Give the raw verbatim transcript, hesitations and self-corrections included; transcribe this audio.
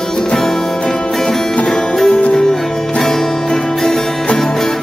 (no speech)